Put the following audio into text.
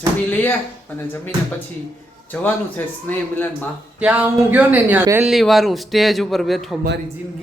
જમી લઈએ અને જમીને પછી જવાનું છે સ્નેહ મિલનમાં. ત્યાં હું ગયો ને ત્યાં પહેલી વાર હું સ્ટેજ ઉપર બેઠો મારી જિંદગી.